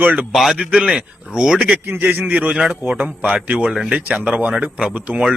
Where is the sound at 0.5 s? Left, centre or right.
Centre.